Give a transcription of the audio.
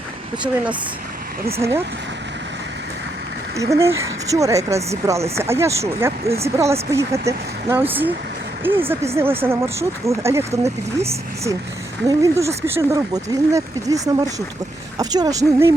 Почали нас розганяти. І вони вчора якраз зібралися. А я що? Я зібралась поїхати на ОЗІ і запізнилася на маршрутку. Олег то не підвіз син. Ну, він дуже спішив на роботу, він не підвіз на маршрутку. А вчора ж, ну, не.